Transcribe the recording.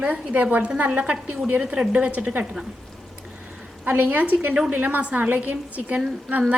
ഇതേപോലത്തെ നല്ല കട്ടി കൂടിയൊരു ത്രെഡ് വെച്ചിട്ട് കെട്ടണം. അല്ലെങ്കിൽ ആ ചിക്കന്റെ ഉള്ളിലെ മസാലയ്ക്കും ചിക്കൻ നന്നായി.